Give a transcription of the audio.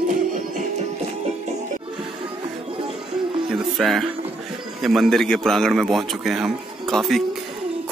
ये मंदिर के प्रांगण में पहुंच चुके हैं हम। काफ़ी।